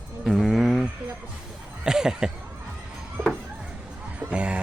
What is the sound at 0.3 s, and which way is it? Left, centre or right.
Music, centre.